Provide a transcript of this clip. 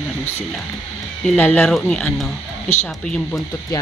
Laro sila. Nilalaro ni Shopee yung buntot.